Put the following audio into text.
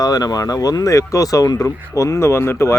സാധനമാണ്. ഒന്ന് എക്കോ സൗണ്ടറും ഒന്ന് വന്നിട്ട്.